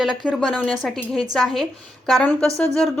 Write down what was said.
खीर बनवण्यासाठी घ्यायचं आहे. कारण कसं जर